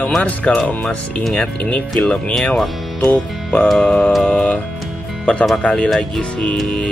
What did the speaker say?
Omars, kalau Omars ingat, ini filmnya waktu pertama kali lagi si